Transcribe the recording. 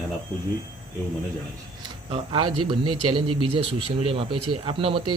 આપવું જોઈએ એવું મને જણાય છે. આ જે બંને ચેલેન્જ એકબીજા સોશિયલ મીડિયામાં આપે છે, આપના મતે?